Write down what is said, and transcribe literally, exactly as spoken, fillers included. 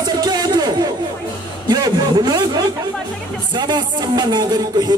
के हो त्यो? यो मुलुक जबसम्म नागरिकको हित।